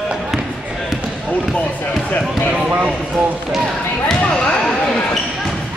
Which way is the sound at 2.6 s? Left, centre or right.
Right.